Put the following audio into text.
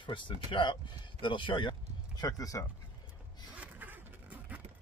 Twist and shout that I'll show you. Check this out.